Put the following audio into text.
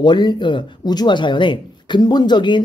우주와 자연의 근본적인.